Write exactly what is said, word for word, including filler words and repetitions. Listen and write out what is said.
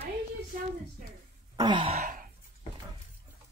Why did you sell this dirt? Oh.